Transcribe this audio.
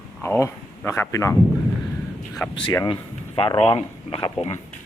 เอานะครับพี่น้อง ครับเสียงฟ้าร้องนะครับผม